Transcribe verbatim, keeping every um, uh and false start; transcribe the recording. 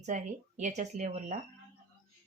आहे याच्याच लेवलला.